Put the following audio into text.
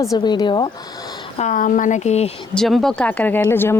Video మనకి jumbo కాకరకాయలు.